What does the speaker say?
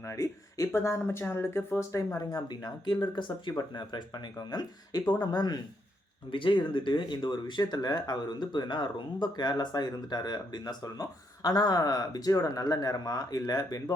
முன்னாடி இப்போ தான் நம்ம சேனலுக்கு ஃபர்ஸ்ட் டைம் வரீங்க அப்படின்னா கீழே இருக்க சப்ஸ்கிரைப் பட்டனை ப்ரெஸ் பண்ணிக்கோங்க. இப்போ நம்ம விஜய் இருந்துட்டு இந்த ஒரு விஷயத்தில் அவர் வந்து இப்போ ரொம்ப கேர்லெஸ்ஸாக இருந்துட்டாரு அப்படின்னு தான் சொல்லணும். ஆனால் விஜயோட நல்ல நேரமா இல்லை வெண்பா.